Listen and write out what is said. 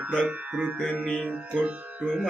ప్రకృతిని కొట్టు.